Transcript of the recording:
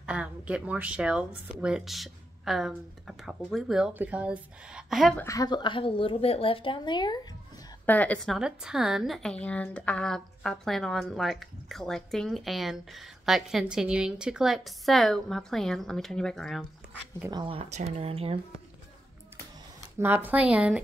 get more shelves, which I probably will, because I have a little bit left down there, but it's not a ton, and I plan on like collecting and like continuing to collect. So my plan, let me turn you back around and get my light turned around here. My plan